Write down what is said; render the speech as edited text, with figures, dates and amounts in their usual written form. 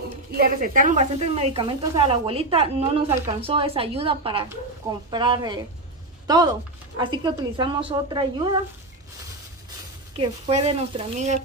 Le recetaron bastantes medicamentos a la abuelita, no nos alcanzó esa ayuda para comprar todo. Así que utilizamos otra ayuda que fue de nuestra amiga.